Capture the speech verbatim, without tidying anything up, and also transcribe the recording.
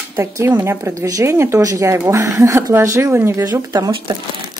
Такие у меня продвижения. Тоже я его отложила, не вяжу, потому что